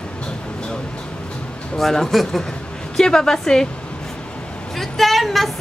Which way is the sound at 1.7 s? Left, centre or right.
Centre.